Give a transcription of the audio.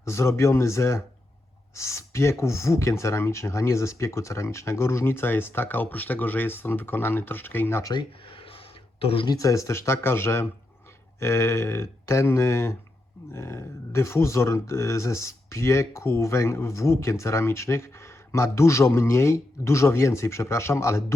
Zrobiony ze spieku włókien ceramicznych, a nie ze spieku ceramicznego. Różnica jest taka, oprócz tego, że jest on wykonany troszeczkę inaczej, to różnica jest też taka, że ten dyfuzor ze spieku włókien ceramicznych ma dużo mniej, dużo więcej, przepraszam, ale